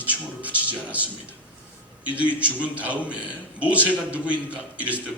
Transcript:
칭호를 붙이지 않았습니다. 이들이 죽은 다음에 모세가 누구인가 이랬을 때.